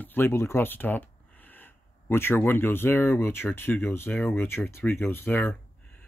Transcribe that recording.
It's labeled across the top. Wheelchair 1 goes there, wheelchair 2 goes there, wheelchair 3 goes there.